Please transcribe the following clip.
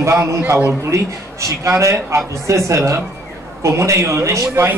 În Lunca Oltului și care aduseseră Comunei Ionești faime.